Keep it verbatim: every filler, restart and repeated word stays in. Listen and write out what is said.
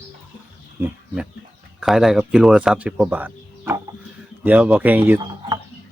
นี่แม็กขายได้ครับกิโลละสามสิบกว่าบาท เดี๋ยวบอกแค่ยึด